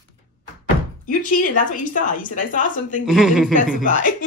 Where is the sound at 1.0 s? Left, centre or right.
Left.